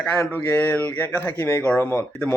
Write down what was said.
কাৰেণ্টটো গেল, কেনেকে থাকিম এই গৰমত? কিন্তু।